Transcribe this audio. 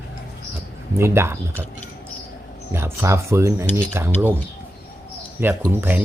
ครับนี่ดาบนะครับ ดาบฟ้าฟื้น อันนี้กลางร่ม เรียกขุนแผน